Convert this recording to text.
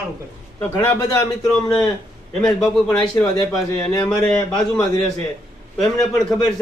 તો ઘણા બધા મિત્રો અમને રમેશ બાપુ પણ આશીર્વાદ આપ્યા છે અને અમારે બાજુમાં જ રહેશે, તો એમને પણ ખબર છે.